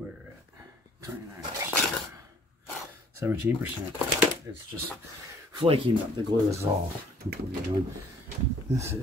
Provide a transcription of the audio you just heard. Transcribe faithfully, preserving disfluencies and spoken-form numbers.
We're at twenty-nine percent, seventeen percent. It's just flaking up. The glue is all completely done. This